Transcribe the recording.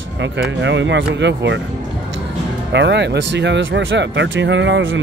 Okay, yeah, we might as well go for it. All right, let's see how this works out. $1,300 in